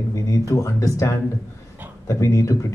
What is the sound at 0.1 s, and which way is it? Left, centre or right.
Speech, left.